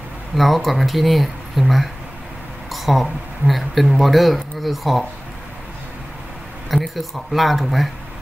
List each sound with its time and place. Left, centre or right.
0.4 s speech: centre
6.7 s speech: centre